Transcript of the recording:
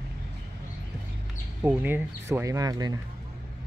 อู่นี้สวยมากเลยนะ